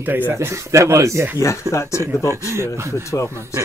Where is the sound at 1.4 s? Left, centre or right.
Left.